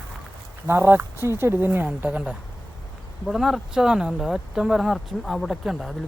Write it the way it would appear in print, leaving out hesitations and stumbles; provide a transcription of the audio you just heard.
നിറച്ച് ഈ ചെടി തന്നെയാണ് കേട്ടോ. കണ്ട, ഇവിടെ നിറച്ചതാണ് കണ്ടോ, അറ്റം വരെ നിറച്ചും അവിടേക്ക് ഉണ്ട്. അതിൽ.